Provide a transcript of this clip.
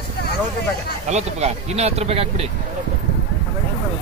40 ರೂಪಾಯಿ. ಇನ್ನೂ 10 ರೂಪಾಯಿಗೆ ಹಾಕ್ಬಿಡಿ.